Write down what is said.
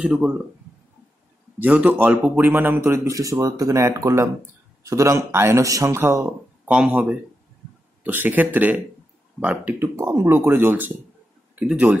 শুরু করলো। যেহেতু অল্প পরিমাণে আমি তড়িৎ বিশ্লেষ্য পদার্থ এখানে অ্যাড করলাম, সুতরাং আয়নের সংখ্যাও কম হবে। তো সেক্ষেত্রে বাল্বটি একটু কম গ্লো করে জ্বলছে, কিন্তু জ্বলছে।